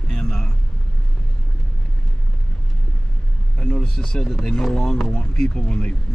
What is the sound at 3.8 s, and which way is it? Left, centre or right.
Speech, centre.